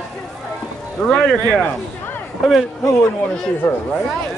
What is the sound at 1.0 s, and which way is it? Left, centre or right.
Speech, centre.